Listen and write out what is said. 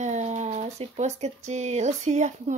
Si bos kecil siap.